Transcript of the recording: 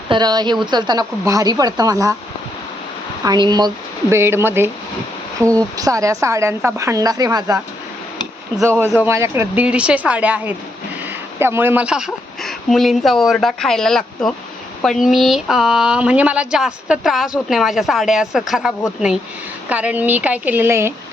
तर हे उचलताना खूप भारी पडतं मला. आणि मग बेडमध्ये खूप साऱ्या साड्यांचा भांडार आहे माझा. जवळजवळ माझ्याकडे 150 साड्या आहेत. त्यामुळे मला मुलींचा ओरडा खायला लागतो. पण मी म्हणजे मला जास्त त्रास होत नाही, माझ्या साड्या असं खराब होत नाही, कारण मी काय केलेलं आहे.